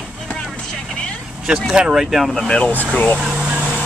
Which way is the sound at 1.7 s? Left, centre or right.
Centre.